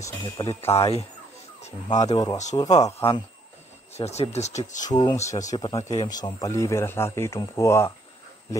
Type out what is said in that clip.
24 tlai thim hma deuh ruah sur vak ah khan Serchhip District chhung Serchhip atanga km 14 vel a hla Keitum khua.